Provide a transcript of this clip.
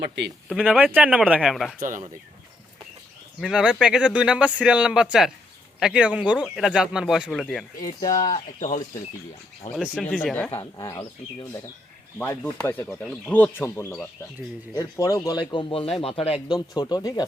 3। তো মিনার ভাই, 4 নাম্বার দেখাই আমরা। চল আমরা দেখি। মিনার ভাই, প্যাকেজের 2 number, serial number 4, একই রকম গরু, এটা জাতমান বয়স বলে দিয়েন। এটা একটা হলস্টেইন ফ্রিজিয়ান। Holstein Friesian, হ্যাঁ? দেখান, হ্যাঁ, হলস্টেইন ফ্রিজিয়ান দেখান। মায়ের দুধ পাইছে কত, মানে গ্রোথ সম্পন্ন বাচ্চা। জি জি জি এরপরেও গলায় কম্বল নাই, মাথাটা একদম ছোট, ঠিক আছে।